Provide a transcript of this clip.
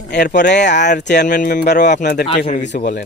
এরপরে আর চেয়ারম্যান মেম্বারও আপনাদেরকে কোনো কিছু বলেন?